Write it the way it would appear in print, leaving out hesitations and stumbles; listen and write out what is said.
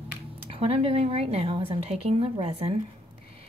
What I'm doing right now is I'm taking the resin.